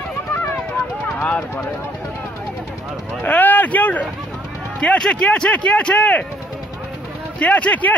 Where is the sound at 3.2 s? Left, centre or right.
Left.